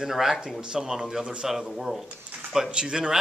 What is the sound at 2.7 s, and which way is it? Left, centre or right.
Speech, centre.